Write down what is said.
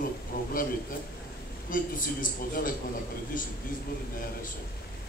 От проблемите, които си ги споделяхме на предишните избори, не е решен.